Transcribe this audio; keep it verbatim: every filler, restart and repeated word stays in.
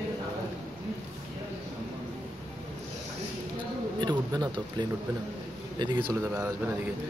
এটা উঠবে না তো, প্লেন উঠবে না, এদিকে চলে যাবে, আর আসবে না এদিকে।